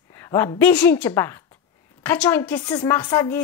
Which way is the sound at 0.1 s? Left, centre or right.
Centre.